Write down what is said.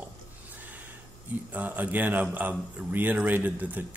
Again, I've reiterated that the